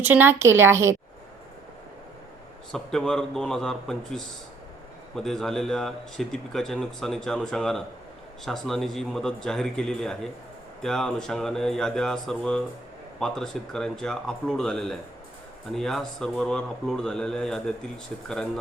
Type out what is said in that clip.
सूचना केल्या आहेत. सप्टेंबर 2025मध्ये झालेल्या शेती पिकाच्या नुकसानीच्या अनुषंगानं शासनाने जी मदत जाहीर केलेली आहे, त्या अनुषंगाने याद्या सर्व पात्र शेतकऱ्यांच्या अपलोड झालेल्या आहेत आणि या सर्व्हरवर अपलोड झालेल्या याद्यातील शेतकऱ्यांना.